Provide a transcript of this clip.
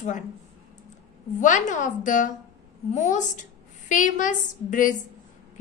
One of the most famous bridge.